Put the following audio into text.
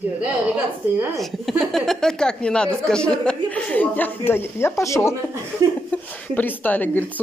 Да, ругаться-то не надо. Как не надо, скажи. Я пошел. Я пошел. Пристали, говорит.